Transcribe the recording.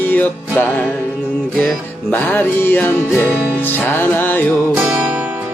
없다는 게 말이 안 되잖아요.